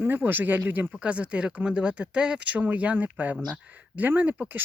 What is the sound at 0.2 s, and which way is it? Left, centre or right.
Speech, right.